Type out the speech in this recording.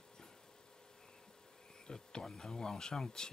这短横往上切。